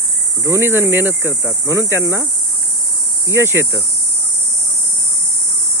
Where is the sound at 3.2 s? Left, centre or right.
Right.